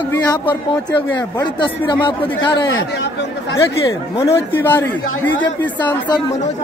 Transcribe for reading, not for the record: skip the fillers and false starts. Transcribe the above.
भी यहाँ पर पहुंचे हुए हैं। बड़ी तस्वीर हम आपको दिखा रहे हैं। देखिए मनोज तिवारी, बीजेपी सांसद मनोज।